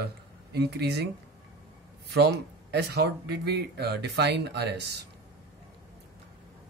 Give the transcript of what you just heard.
Increasing from S, how did we define our S?